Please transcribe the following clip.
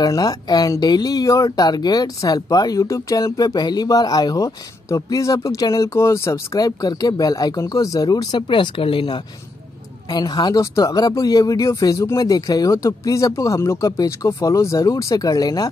करना। And daily your targets helper YouTube channel पे पहली बार आए हो तो प्लीज़ आप लोग चैनल को सब्सक्राइब करके बेल आइकन को ज़रूर से प्रेस कर लेना। एंड हाँ दोस्तों, अगर आप लोग ये वीडियो फेसबुक में देख रहे हो तो प्लीज़ आप लोग हम लोग का पेज को फॉलो ज़रूर से कर लेना।